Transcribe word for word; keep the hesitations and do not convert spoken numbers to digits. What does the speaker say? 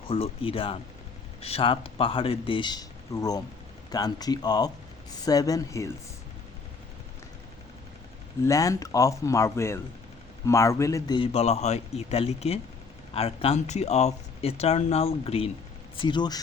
হলো ইরান। সাত পাহাড়ের দেশ Rome, country of seven hills. Land of marble, মার্বেলের দেশ বলা হয় ইতালিকে। আর country of eternal green, চির।